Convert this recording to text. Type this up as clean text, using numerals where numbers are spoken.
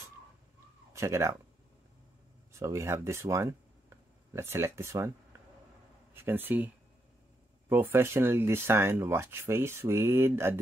Check it out. So we have this one. Let's select this one. As you can see, professionally designed watch face with a